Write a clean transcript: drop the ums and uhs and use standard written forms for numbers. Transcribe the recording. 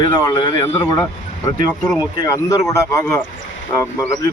పేదవాళ్ళు కానీ అందరూ కూడా ప్రతి ఒక్కరూ ముఖ్యంగా అందరూ కూడా బాగా లబ్ధి.